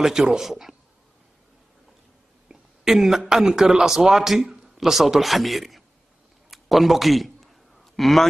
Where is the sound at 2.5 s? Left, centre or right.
Centre.